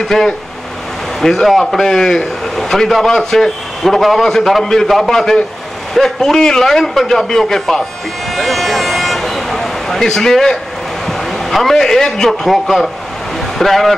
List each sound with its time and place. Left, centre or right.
0.0 s a man's voice: centre
8.4 s vehicle: centre
11.1 s a man's voice: centre